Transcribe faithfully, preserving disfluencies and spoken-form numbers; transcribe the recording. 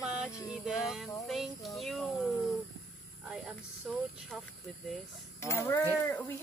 Much, Eden. Thank you. I am so chuffed with this. Yeah, we're we.